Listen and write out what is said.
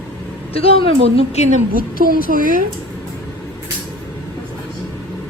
뜨거움을 못 느끼는 무통 소율.